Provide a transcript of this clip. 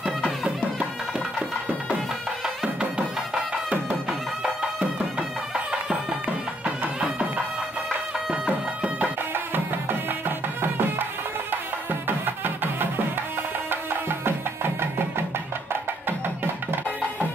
(no speech)